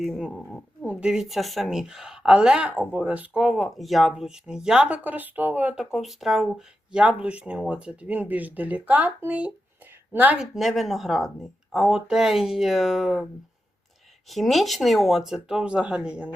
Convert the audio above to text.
Ну, дивіться самі. Але обов'язково яблучний. Я використовую таку страву яблучний оцет. Він більш делікатний, навіть не виноградний. А отей хімічний оцет, то взагалі я не